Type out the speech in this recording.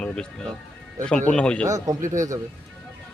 15-20 দিন। হ্যাঁ। সম্পূর্ণ হয়ে যাবে? হ্যাঁ, কমপ্লিট হয়ে যাবে।